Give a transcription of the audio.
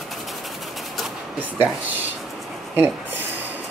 Just dash in it.